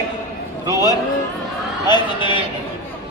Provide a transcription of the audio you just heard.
Rover, Harshdev.